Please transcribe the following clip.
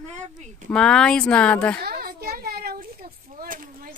Mais nada. Aquela era a única forma, mas...